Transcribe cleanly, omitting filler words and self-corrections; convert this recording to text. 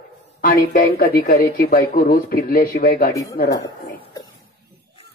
आणि बँक अधिकाऱ्याची बायको रोज फिरल्याशिवाय गाडीतनं राहत नाही.